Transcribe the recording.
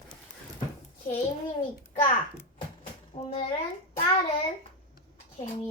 개미니까 오늘은 다른 개미.